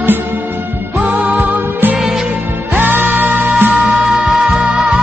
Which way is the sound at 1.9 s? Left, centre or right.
Centre.